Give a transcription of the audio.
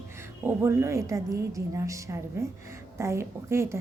ও বলল এটা দিয়েই ডিনার সারবে, তাই ওকে এটা।